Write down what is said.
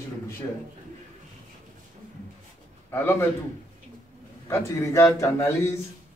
Le boucher. Alors, l'homme est doux. Quand il regarde, tu analyses.